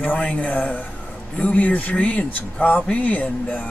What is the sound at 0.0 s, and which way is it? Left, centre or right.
Speech, left.